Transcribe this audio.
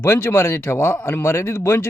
Bunch मर्यादित ठेवा आणि मर्यादित बंच.